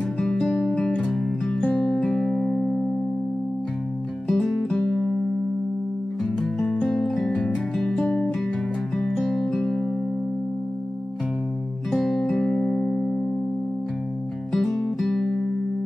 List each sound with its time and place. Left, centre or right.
0.2 s music: centre
1.6 s music: left
2.0 s music: centre
4.3 s music: centre
6.6 s music: centre
11.9 s music: centre
14.5 s music: centre